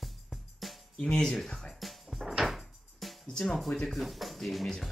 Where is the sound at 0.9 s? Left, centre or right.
Left.